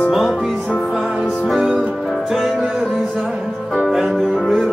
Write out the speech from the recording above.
Small piece of ice will tame your desires, and the river.